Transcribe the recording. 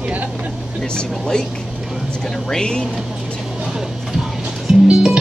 You're gonna see the lake. It's gonna rain.